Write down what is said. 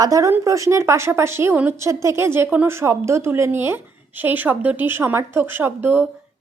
সাধারণ প্রশ্নের পাশাপাশি অনুচ্ছেদ থেকে যে কোনো শব্দ তুলে নিয়ে সেই শব্দটির সমার্থক শব্দ।